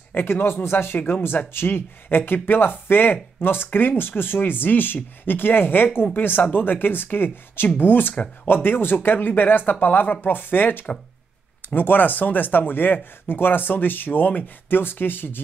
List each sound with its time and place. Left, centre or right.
0.1 s speech: left